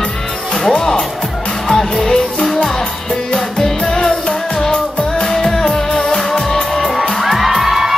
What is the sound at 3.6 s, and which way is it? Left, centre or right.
Music, centre.